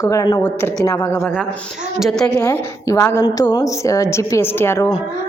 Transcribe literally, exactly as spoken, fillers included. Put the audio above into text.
ಬುಕ್ಕುಗಳನ್ನು ಓದ್ತಿರ್ತೀನಿ ಆವಾಗವಾಗ. ಜೊತೆಗೆ ಇವಾಗಂತೂ ಸ G P S T ಆರು.